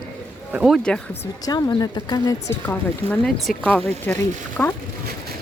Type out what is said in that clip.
Одяг, взуття мене таке не цікавить. Мене цікавить рибка.